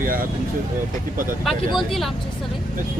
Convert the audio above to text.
या तुमचे पती पदाधिकारी आहेत. बाकी बोलतील आमचे सगळे. नाही.